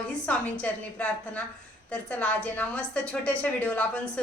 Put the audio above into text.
ही स्वामींचरणी प्रार्थना. तर चला, आज आहे ना मस्त छोट्याशा व्हिडिओला आपण.